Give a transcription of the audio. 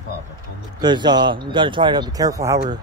Because we got to try to be careful how we're